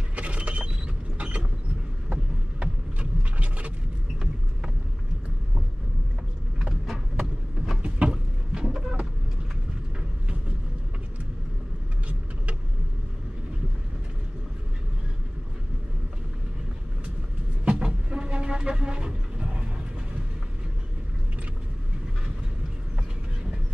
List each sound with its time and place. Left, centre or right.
0.1 s mechanisms: right
2.6 s vehicle: right
6.9 s a sound: centre
7.8 s chicken: right
17.6 s vehicle: centre